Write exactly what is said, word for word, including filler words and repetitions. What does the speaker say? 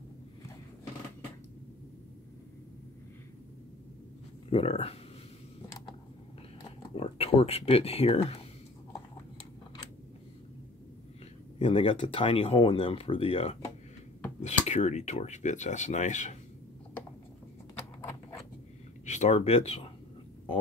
Got our, our Torx bit here. And they got the tiny hole in them for the, uh, the security Torx bits. That's nice. Star bits.